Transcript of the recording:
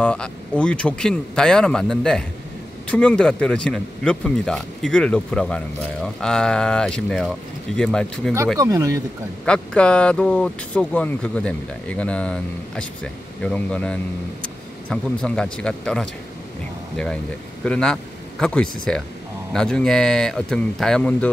오유 좋긴 다이아는 맞는데 투명도가 떨어지는 러프입니다. 이거를 러프라고 하는 거예요. 아, 아쉽네요. 이게 말 투명도가 깎으면 어디 될까요? 깎아도 속은 그거 됩니다. 이거는 아쉽세요. 이런 거는 상품성 가치가 떨어져요. 네, 내가 이제 그러나 갖고 있으세요. 나중에 어떤 다이아몬드.